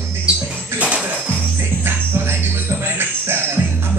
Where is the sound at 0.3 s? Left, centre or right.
Centre.